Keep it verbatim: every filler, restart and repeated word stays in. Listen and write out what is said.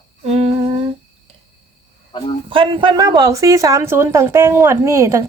อืม มัน เพิ่นเพิ่นมาบอกสี่สามศูนย์ตั้งแต่งวดนี้ตั้ง